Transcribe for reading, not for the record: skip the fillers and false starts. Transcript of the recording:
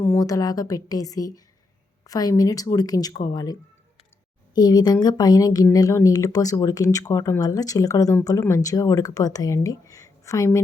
మూతలాగా పెట్టేసి 5 మినిట్స్ ఉడికించుకోవాలి. ఈ విధంగా పైన గిన్నెలో నీళ్లు పోసి ఉడికించుకోవటం వల్ల చిలకడ దుంపలు మంచిగా ఉడికిపోతాయండి. 5.